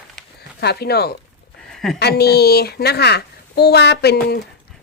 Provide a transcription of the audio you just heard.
ค่ะพี่น้อง อันนี้นะคะ ปูว่าเป็น